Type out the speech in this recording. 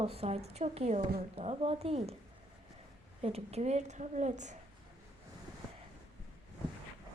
Olsaydı çok iyi olurdu ama değil. Benimki bir tablet.